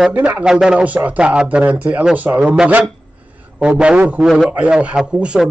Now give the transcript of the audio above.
Dhinac qaldana u socotaa aad dareentay adoo socdo maqan oo baabuurka wado ayaa waxaa kugu soo.